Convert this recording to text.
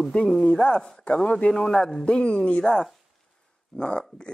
Dignidad, cada uno tiene una dignidad, ¿no?